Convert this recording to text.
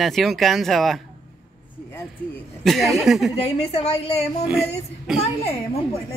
Nación cansa, va. Sí, así es. Y de ahí me dice, bailemos, me dice, bailemos, pues.